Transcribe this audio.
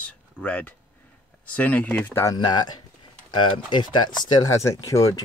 Red. As soon as you've done that, if that still hasn't cured,